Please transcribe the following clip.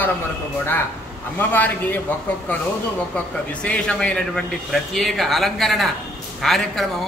వరకు కూడా అమ్మవారికి ఒక్కొక్క రోజు ఒక్కొక్క విశేషమైనటువంటి ప్రత్యేక అలంకరణ కార్యక్రమం.